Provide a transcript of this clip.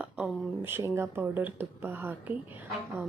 ಶೇಂಗಾ ಪೌಡರ್, ತುಪ್ಪ ಹಾಕಿ.